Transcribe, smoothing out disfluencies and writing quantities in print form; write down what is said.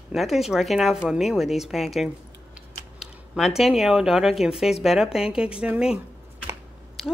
Nothing's working out for me with these pancakes. My 10-year-old daughter can fix better pancakes than me.